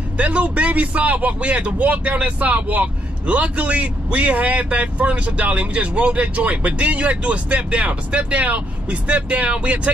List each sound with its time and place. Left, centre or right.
0.2 s a man's voice: right